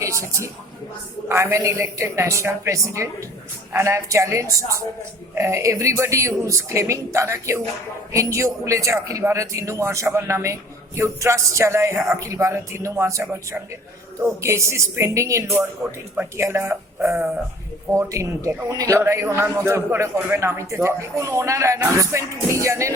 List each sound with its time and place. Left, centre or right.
0.0 s a man's voice: right
16.4 s speech: right
17.9 s a man's voice: right
18.9 s a man's voice: right